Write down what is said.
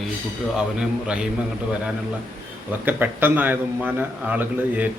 ഈ കുട്ടി അവനും റഹീമും അങ്ങോട്ട് വരാനുള്ള അതൊക്കെ പെട്ടെന്നായത് ഉമ്മാനെ ആളുകൾ.